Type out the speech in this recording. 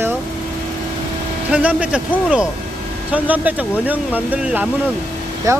1300자 통으로 1300자 원형 만들 나무는.